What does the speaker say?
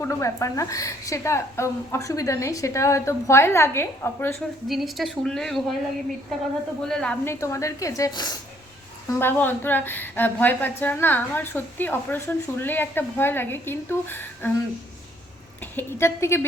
কোনো ব্যাপার না, সেটা অসুবিধা নেই। সেটা হয়তো ভয় লাগে, অপারেশন জিনিসটা শুনলেই ভয় লাগে। মিথ্যা কথা তো বলে লাভ নেই তোমাদেরকে যে বাবা অন্তরা ভয় পাচ্ছে না। না, আমার সত্যি অপারেশন শুনলেই একটা ভয় লাগে, কিন্তু এটার থেকে।